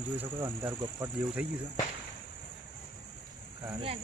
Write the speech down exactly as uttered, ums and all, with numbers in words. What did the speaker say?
જોઈ શકો છો, અંધારું ગપ્પટ જેવું થઈ ગયું છે. કારે.